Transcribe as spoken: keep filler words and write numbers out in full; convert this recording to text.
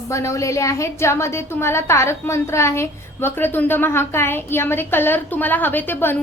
बनवलेले आहेत, ज्यामध्ये तुम्हाला तारक मंत्र आहे, वक्रतुंड महाकाय. यामध्ये कलर तुम्हाला हवे ते बनवून.